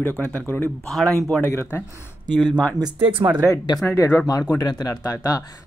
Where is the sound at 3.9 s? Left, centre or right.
Left.